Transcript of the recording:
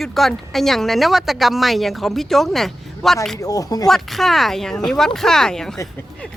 หยุดก่อน อะหยังนะ นวัตกรรมใหม่อย่างของพี่โจ๊กน่ะ วัด ถ่ายวิดีโอไง วัดค่าอย่างนี้ วัดค่าอย่าง